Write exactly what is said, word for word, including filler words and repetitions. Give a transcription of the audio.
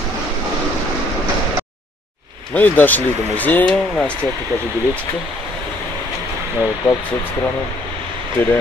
Мы дошли до музея. Настя, покажи билетики. Ну, вот так, с этой стороны.